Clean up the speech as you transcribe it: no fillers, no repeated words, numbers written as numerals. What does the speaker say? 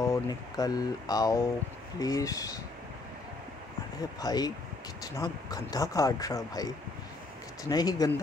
निकल आओ प्लीज़। अरे भाई कितना गंदा काट रहा भाई, कितना ही गंदा।